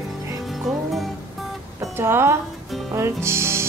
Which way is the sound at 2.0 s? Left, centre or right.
Right.